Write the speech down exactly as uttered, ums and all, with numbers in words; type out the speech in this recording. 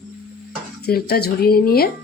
তেলটা ঝরিয়ে নিয়ে।